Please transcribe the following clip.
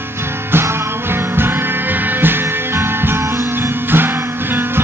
Our rains have been.